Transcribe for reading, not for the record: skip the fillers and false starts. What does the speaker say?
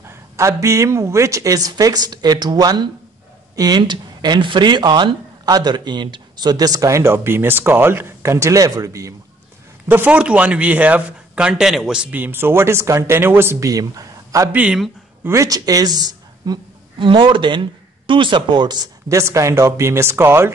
A beam which is fixed at one end and free on other end. So this kind of beam is called cantilever beam. The fourth one we have continuous beam. So what is continuous beam? A beam which is more than two supports. This kind of beam is called